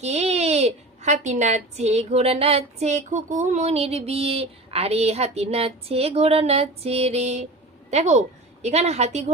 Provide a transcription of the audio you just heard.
কে? হাতি নাচছে ঘোড়া নাচছে খুকুমণির বিয়ে, আরে হাতি নাচছে ঘোড়া নাচছে রে। দেখো এখানে হাতি।